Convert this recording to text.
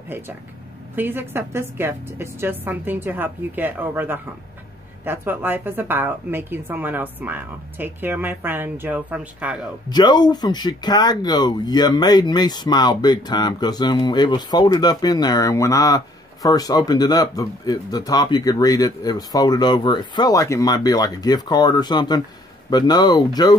Paycheck. Please accept this gift. It's just something to help you get over the hump. That's what life is about, making someone else smile. Take care, my friend, Joe from Chicago. Joe from Chicago, you made me smile big time, because then it was folded up in there, and when I first opened it up, the top, you could read it. It was folded over. It felt like it might be like a gift card or something, but no, Joe